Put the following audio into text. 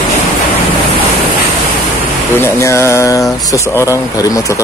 Punyanya seseorang dari Mojokerto.